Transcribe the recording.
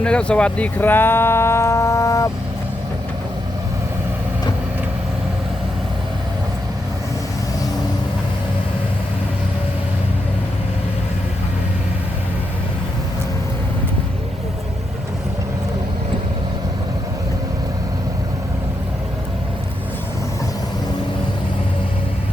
นะครับ สวัสดีครับ